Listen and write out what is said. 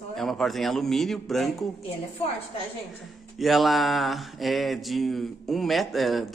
É uma porta em alumínio branco. E ela é forte, tá, gente? E ela é de 1 metro,